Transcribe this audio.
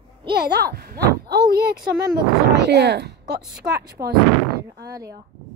Yeah, that. Oh yeah, because I remember because I got scratched by something earlier.